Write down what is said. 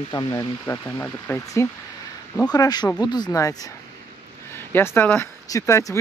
Там, наверное, куда-то надо пройти. Ну, хорошо, буду знать. Я стала читать.